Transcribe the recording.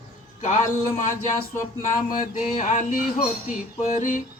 काल माझ्या स्वप्नामध्ये आली होती परी.